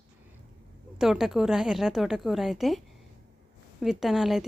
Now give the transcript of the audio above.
తోటకూర, ఎర్ర తోటకూర అయితే విత్తనాలు అయితే.